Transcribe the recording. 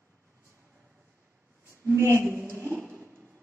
मैंने।